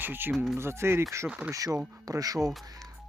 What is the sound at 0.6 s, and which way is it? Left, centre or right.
Speech, right.